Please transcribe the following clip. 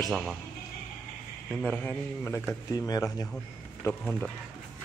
Bersama. Ini merahnya ini mendekati merahnya Honda.